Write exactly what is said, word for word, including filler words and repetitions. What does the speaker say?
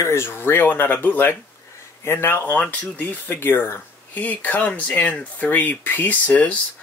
Here is real, not a bootleg. And now on to the figure. He comes in three pieces.